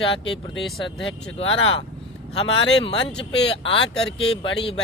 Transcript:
के प्रदेश अध्यक्ष द्वारा हमारे मंच पे आकर के बड़ी।